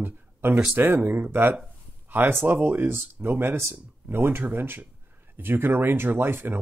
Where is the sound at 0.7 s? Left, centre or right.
Right.